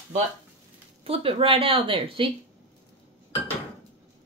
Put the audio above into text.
But flip it right out of there, see?